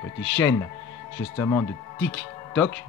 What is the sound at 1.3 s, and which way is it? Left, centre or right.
Speech, centre.